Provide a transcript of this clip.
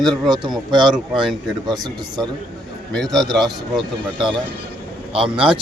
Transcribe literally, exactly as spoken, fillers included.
కేంద్ర ప్రభుత్వం ముప్పై ఆరు పాయింట్ ఏడు పర్సెంట్ ఇస్తారు, మిగతాది రాష్ట్ర ప్రభుత్వం పెట్టాలా. ఆ మ్యాచ్.